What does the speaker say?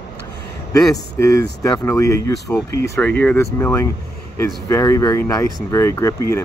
This is definitely a useful piece right here. This milling is very, very nice and very grippy, and it